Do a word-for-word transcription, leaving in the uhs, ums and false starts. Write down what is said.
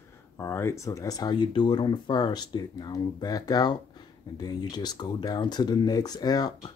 All right, so that's how you do it on the Fire Stick. Now I'm gonna back out, and then you just go down to the next app.